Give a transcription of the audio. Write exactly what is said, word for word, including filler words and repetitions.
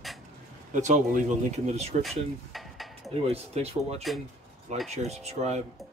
That's all. We'll leave a link in the description. Anyways, thanks for watching. Like, share, subscribe.